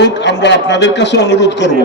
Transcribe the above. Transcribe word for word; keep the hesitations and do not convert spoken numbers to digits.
আমরা আপনাদের কাছে অনুরোধ করব।